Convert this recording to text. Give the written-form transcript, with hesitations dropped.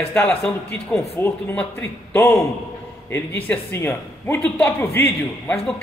A instalação do kit conforto numa Triton. Ele disse assim, ó: muito top o vídeo, mas no